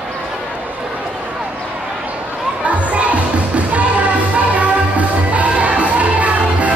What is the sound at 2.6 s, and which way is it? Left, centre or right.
Music, right.